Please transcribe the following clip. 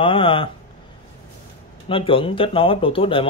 Nó chuẩn kết nối Bluetooth đời.